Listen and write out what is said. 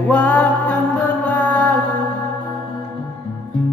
Lewat dan berlalu.